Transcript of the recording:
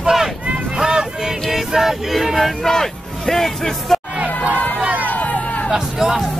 Fight! Housing is a human right. Here to stay. That's the last.